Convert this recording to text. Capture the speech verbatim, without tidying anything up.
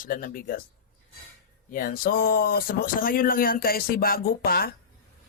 Sila ng bigas. Yan. So, sa, sa ngayon lang yan kasi bago pa.